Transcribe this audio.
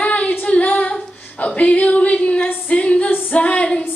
To love, I'll be your witness in the silence.